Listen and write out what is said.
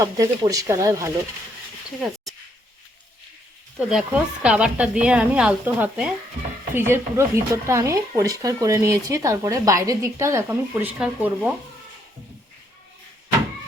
সব থেকে পরিষ্কার হয় ভালো, ঠিক আছে। তো দেখো স্ক্রাবারটা দিয়ে আমি আলতো হাতে ফ্রিজের পুরো ভিতরটা আমি পরিষ্কার করে নিয়েছি। তারপরে বাইরের দিকটা দেখো আমি পরিষ্কার করব।